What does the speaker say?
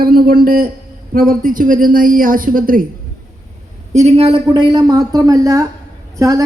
കൊണ്ട് പ്രവർത്തിച്ചു വരുന്ന ഈ ആശുപത്രി ഇരിങ്ങാലക്കുടയിലെ മാത്രമല്ല,